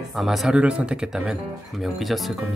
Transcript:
아마 사료를 선택했다면 분명 삐졌을 겁니다.